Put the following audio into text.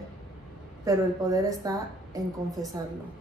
Pero el poder está en confesarlo.